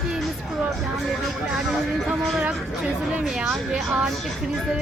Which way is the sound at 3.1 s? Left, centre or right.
Right.